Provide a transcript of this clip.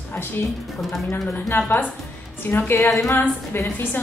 allí contaminando las napas, sino que además beneficia.